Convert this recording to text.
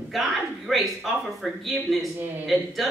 God's grace offers forgiveness that